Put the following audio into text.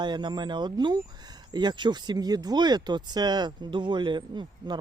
На мене одну. Якщо в сім'ї двоє, то це доволі, ну, нормально.